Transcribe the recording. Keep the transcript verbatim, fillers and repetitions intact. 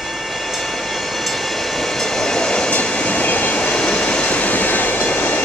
(no speech)